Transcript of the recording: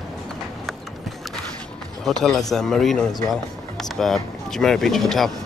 The hotel has a marina as well. It's Jumeira Beach Hotel.